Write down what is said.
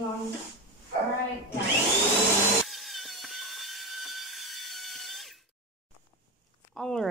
On right now.